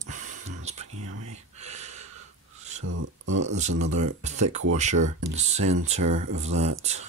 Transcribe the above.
It's picking away. So there's another thick washer in the centre of that.